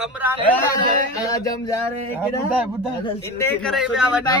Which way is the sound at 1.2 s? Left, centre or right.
Centre.